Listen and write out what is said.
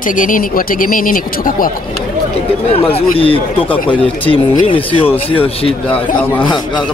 Wategemee nini kutoka kwako? Tegemee mazuri kutoka kwenye timu. Mimi sio shida kama.